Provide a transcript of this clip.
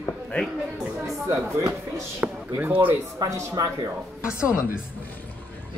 はい。 This is a grilled fish. We call it Spanish mackerel. あ、そうなんですね。